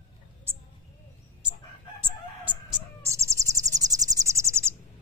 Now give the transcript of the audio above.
(no speech)